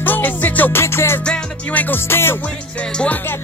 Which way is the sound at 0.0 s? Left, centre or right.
Left.